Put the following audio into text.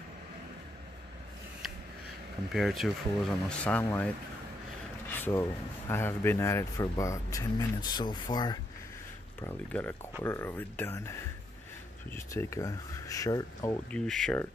Compared to if it was on the sunlight. So I have been at it for about 10 minutes so far. Probably got a quarter of it done. So just take a shirt, old used shirt.